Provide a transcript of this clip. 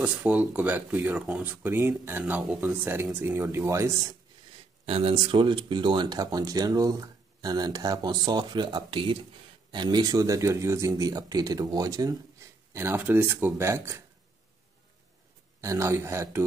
First of all, go back to your home screen and now open settings in your device, and then scroll it below and tap on general, and then tap on software update, and make sure that you are using the updated version. And after this, go back, and now you have to